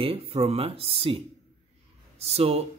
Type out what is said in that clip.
A from C. So